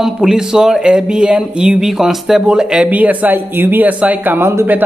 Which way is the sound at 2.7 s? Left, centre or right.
Right.